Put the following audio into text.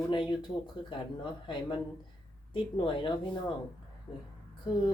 ใน YouTube คือกันเนาะให้มัน ติดหน่วยเนาะพี่น้องนี่คือ